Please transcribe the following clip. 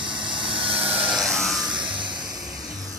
(no speech)